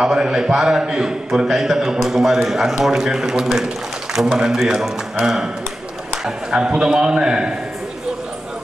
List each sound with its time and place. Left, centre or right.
0.0 s a man's voice: centre